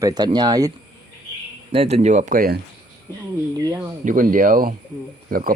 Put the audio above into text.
ไปตัดหญ้าอีกได้ตันอยู่กับใครอ่ะ อยู่คนเดียว อยู่คนเดียว แล้วก็